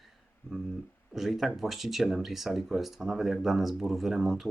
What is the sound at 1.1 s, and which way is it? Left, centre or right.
Speech, centre.